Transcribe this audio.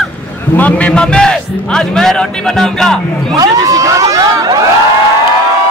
Mummy mummy आज मैं रोटी बनाऊंगा, मुझे भी सिखा दो ना।